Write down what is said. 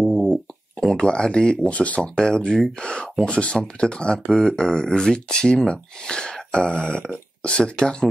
où on doit aller, où on se sent perdu, on se sent peut-être un peu victime. Cette carte nous